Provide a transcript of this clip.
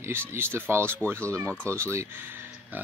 Used to follow sports a little bit more closely.